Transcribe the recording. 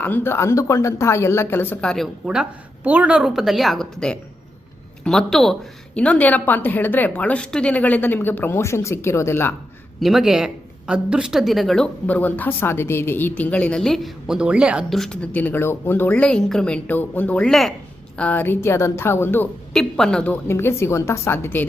ಅಂದುಕೊಂಡಂತಹ ಎಲ್ಲ ಕೆಲಸ ಕಾರ್ಯವೂ ಕೂಡ ಪೂರ್ಣ ರೂಪದಲ್ಲಿ ಆಗುತ್ತದೆ. ಮತ್ತು ಇನ್ನೊಂದೇನಪ್ಪ ಅಂತ ಹೇಳಿದ್ರೆ, ಬಹಳಷ್ಟು ದಿನಗಳಿಂದ ನಿಮಗೆ ಪ್ರಮೋಷನ್ ಸಿಕ್ಕಿರೋದಿಲ್ಲ. ನಿಮಗೆ ಅದೃಷ್ಟ ದಿನಗಳು ಬರುವಂತಹ ಸಾಧ್ಯತೆ ಇದೆ. ಈ ತಿಂಗಳಿನಲ್ಲಿ ಒಂದು ಒಳ್ಳೆಯ ಅದೃಷ್ಟದ ದಿನಗಳು, ಒಂದು ಒಳ್ಳೆಯ ಇಂಕ್ರಿಮೆಂಟು, ಒಂದು ಒಳ್ಳೆ ರೀತಿಯಾದಂತಹ ಒಂದು ಟಿಪ್ ಅನ್ನೋದು ನಿಮಗೆ ಸಿಗುವಂತಹ ಸಾಧ್ಯತೆ ಇದೆ.